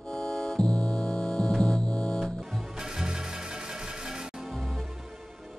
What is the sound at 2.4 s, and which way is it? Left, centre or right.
Music, centre.